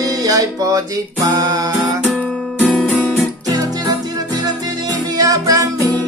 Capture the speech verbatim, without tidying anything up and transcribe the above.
E pode pá. Tira, tira, tira, tira, tira, envia pra mim.